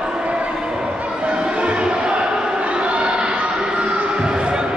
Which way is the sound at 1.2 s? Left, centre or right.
Right.